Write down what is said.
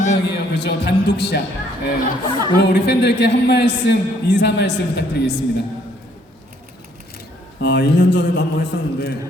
명이에요, 그죠? 단독샷. 예. 우리 팬들께 한 말씀, 인사 말씀 부탁드리겠습니다. 아, 2년 전에도 한번 했었는데.